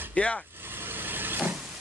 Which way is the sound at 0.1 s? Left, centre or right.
Left.